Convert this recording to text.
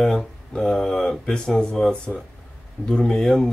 Песня называется «Durmiendo.